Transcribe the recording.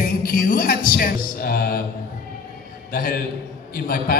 Thank you. At syempre, Dahil in my past